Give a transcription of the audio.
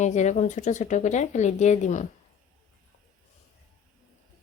যেরকম ছোট ছোট করে খালি দিয়ে দিব।